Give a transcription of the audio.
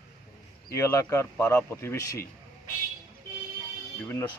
এই এলাকার পাড়া প্রতিবেশী বিভিন্ন।